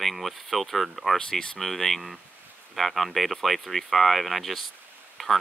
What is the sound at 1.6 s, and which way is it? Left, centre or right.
Speech, centre.